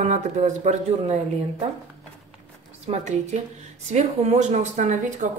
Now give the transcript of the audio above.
Понадобилась бордюрная лента. Смотрите, сверху можно установить